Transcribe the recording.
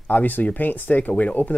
Obviously your paint stick, a way to open the